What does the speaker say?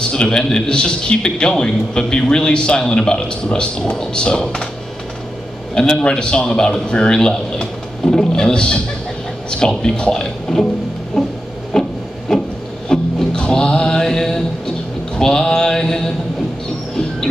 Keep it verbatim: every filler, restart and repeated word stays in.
Instead of end it, is just keep it going, but be really silent about it to the rest of the world. So, and then write a song about it very loudly. Uh, this, it's called Be Quiet. Be quiet, be quiet.